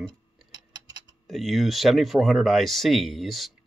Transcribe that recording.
that use 7400 ICs.